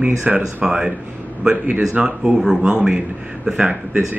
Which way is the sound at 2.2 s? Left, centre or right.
Centre.